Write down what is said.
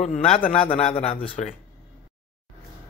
Nada, nada, nada, nada do spray.